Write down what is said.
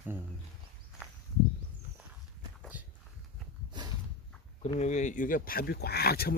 그럼 여기 밥이 꽉 차면.